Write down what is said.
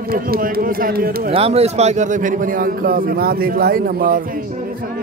राम्रो स्पाइक गर्दै फेरि पनि अङ्क भीमहात एकलाई नम्बर।